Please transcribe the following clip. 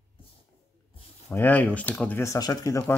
Ojej, już tylko dwie saszetki do końca.